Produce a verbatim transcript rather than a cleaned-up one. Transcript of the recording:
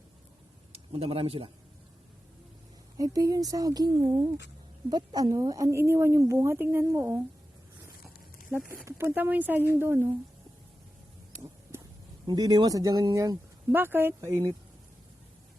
Punta marami sila. Ay, pero yung saging, oh. Ba't ano, an iniwan yung bunga? Tingnan mo, oh. Lapit, punta mo yung saging doon, oh. Hindi iniwan, sadyang ganyan yan. Bakit? Painit.